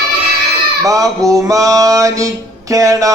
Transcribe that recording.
ബഹുമാനിക്കണം.